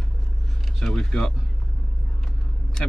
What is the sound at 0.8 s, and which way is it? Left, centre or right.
Speech, centre.